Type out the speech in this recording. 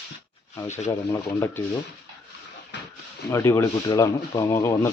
ആവശ്യക്കാർ നമ്മളെ കോണ്ടാക്ട് ചെയ്തു. അടിപൊളി കുട്ടികളാണ്. ഇപ്പോൾ നമുക്ക് വന്ന്.